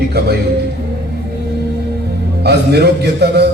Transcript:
कमाई होती. आज निरोप घेताना.